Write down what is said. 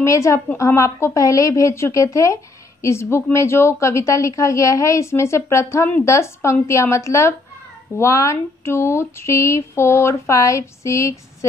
Image हम आपको पहले ही भेज चुके थे। इस बुक में जो कविता लिखा गया है इसमें से प्रथम 10 पंक्तियाँ, मतलब 1 2 3 4 5 6।